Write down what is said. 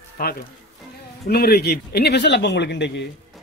பார்க்கலாம். இன்னும் இருக்கு. என்ன ஸ்பெஷல் அப்போ உங்களுக்கு இன்றைக்கு?